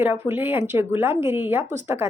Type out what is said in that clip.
फुले यांचे गुलामगिरी या पुस्तकात.